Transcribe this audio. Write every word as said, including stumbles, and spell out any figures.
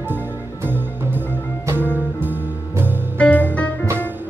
(no speech)